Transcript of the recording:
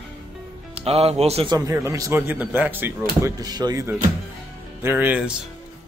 Well, since I'm here, let me just go ahead and get in the back seat real quick to show you that there is.